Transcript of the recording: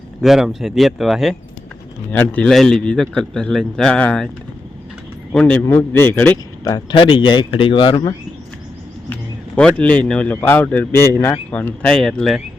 ગરમ છે, દેતવા હે. અડધી લઈ લીધી તો કલ્પેશ લઈને જાય. કુંડી મૂકી દે ઘડીક, ઠરી જાય ઘડીક વારમાં. પોટલી ને ઓલો પાવડર બે નાખવાનું થાય એટલે.